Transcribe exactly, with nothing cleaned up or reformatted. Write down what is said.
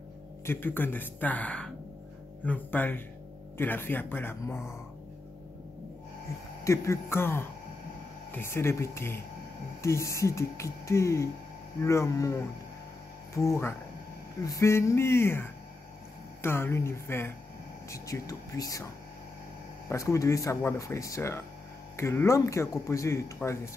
Depuis quand des stars nous parlent de la vie après la mort? Depuis quand des célébrités décident de quitter leur monde pour venir dans l'univers du Dieu Tout-Puissant? Parce que vous devez savoir, mes frères et sœurs, que l'homme qui est composé de trois.